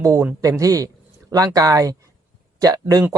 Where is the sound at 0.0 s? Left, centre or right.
Centre.